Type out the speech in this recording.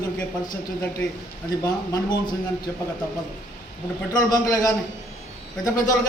దొరికే పరిస్థితి వచ్చిందంటే అది మన్మోహన్ సింగ్ అని చెప్పక తప్పదు. ఇప్పుడు పెట్రోల్ బంకులే కానీ పెద్ద పెద్ద.